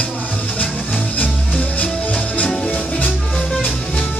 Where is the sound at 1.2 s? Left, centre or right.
Left.